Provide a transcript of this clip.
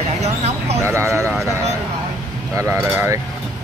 Rồi. Rồi.